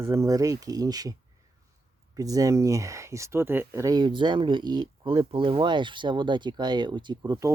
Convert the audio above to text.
Землерийки, інші підземні істоти риють землю, і коли поливаєш, вся вода тікає у ті крутовки.